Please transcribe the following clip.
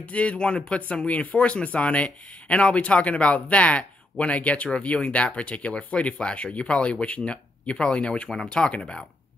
Did want to put some reinforcements on it, and I'll be talking about that when I get to reviewing that particular Flightyflasher. You probably know which one I'm talking about.